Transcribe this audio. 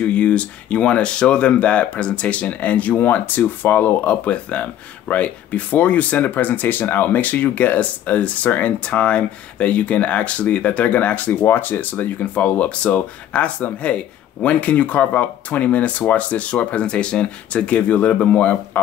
You use, you want to show them that presentation and you want to follow up with them, right? Before you send a presentation out, make sure you get a certain time that you can actually, that they're going to actually watch it so that you can follow up. So ask them, hey, when can you carve out 20 minutes to watch this short presentation to give you a little bit more